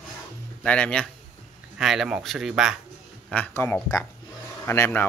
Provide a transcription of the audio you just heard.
Đây anh em nha, 201 series 3, có một cặp. Anh em nào.